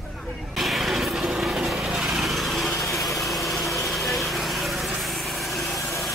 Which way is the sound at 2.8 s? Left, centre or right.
Centre.